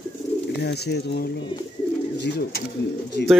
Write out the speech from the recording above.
এটা আছে তোমার হলো 0। তো।